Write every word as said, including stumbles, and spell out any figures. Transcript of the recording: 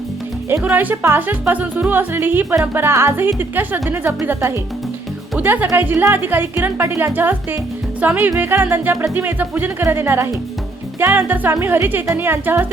एकोणीसशे पासष्ट पासून सुरू असलेली ही परंपरा आजही तितक्याच श्रद्धेने जपली जात आहे. उद्या सकाळी जिल्हाधिकारी किरण पाटील यांच्या हस्ते स्वामी विवेकानंदांच्या प्रतिमेचं पूजन करण्यात येणार आहे. त्यानंतर स्वामी हरिचैतन्य यांच्या हस्ते.